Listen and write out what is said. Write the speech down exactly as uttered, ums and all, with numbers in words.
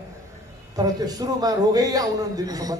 तर त्यो सुरुमा रोगै आउन नदिनु सबभन्दा।